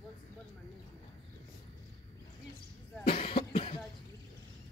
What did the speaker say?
Responsible management. This urge you.